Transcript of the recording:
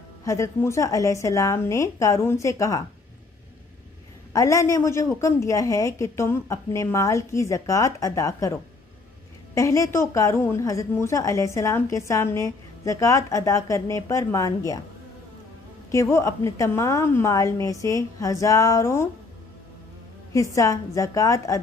हज़रत मूसा अलैहिस्सलाम ने कारून से कहा, अल्लाह ने मुझे हुक्म दिया है कि तुम अपने माल की ज़कात अदा करो। पहले तो कारून हज़रत मूसा अलैहिस्सलाम के सामने ज़कात अदा करने पर मान गया कि वो अपने तमाम माल में से हज़ारों हिस्सा ज़कात।